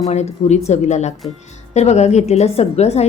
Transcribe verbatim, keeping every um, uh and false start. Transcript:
पुरी चवीला लागते. तर बघा, घेतलेलं सगळं साहित्य.